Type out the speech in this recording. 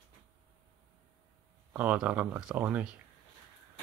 Aber daran lag es auch nicht.